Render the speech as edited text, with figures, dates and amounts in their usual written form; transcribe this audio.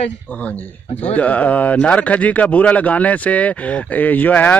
हाँ जी। नर खज्जी का बूरा लगाने से जो है।